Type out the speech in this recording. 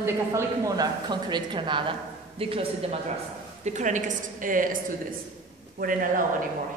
The Catholic monarch conquered Granada, they closed the madrasa. The Quranic studies weren't allowed anymore.